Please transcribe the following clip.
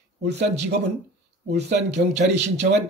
울산지검은 울산경찰이 신청한